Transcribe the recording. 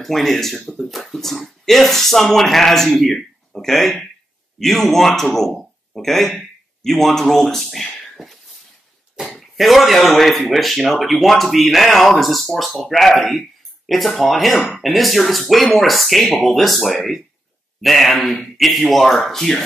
Point is, here, if someone has you here, okay, you want to roll, okay? You want to roll this way. Okay, or the other way if you wish, you know, but you want to be, now there's this force called gravity, it's upon him. And this, it's way more escapable this way than if you are here.